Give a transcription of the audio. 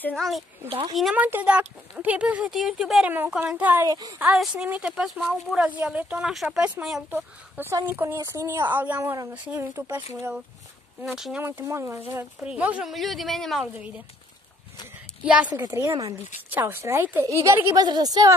Znali. Da. I nemojte da pišete youtuberima u komentare, ali snimite pesmu Au Burazi, ali je to naša pesma, jel to do sad niko nije snimio, ali ja moram da snimim tu pesmu, jel? Znači, nemojte, molim vas, da prije. Možemo ljudi mene malo da vide. Ja sam Katarina Mandić. Ćao, šta radite? I veliki pozdrav za sve vas.